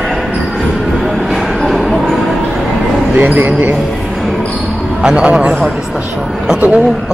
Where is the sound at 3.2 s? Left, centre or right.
Right.